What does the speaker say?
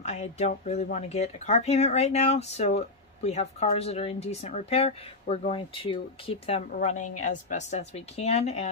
I don't really want to get a car payment right now, so we have cars that are in decent repair. We're going to keep them running as best as we can.